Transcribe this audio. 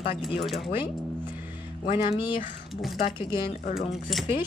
Back the other way. When I'm here, move back again along the fish.